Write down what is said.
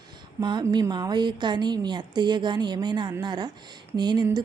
మీ మావయ్య కానీ మీ అత్తయ్య కానీ ఏమైనా అన్నారా? నేనెందుకు?